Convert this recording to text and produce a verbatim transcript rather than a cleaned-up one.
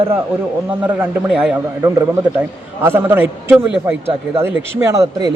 ഒരു ഒന്നൊന്നര രണ്ട് മണിയായി. I don't remember the time. ആ സമയത്താണ് ഏറ്റവും വലിയ ഫൈറ്റ് ആക്കിയത്. അത് ലക്ഷ്മിയാണ് അത് അത്രയും.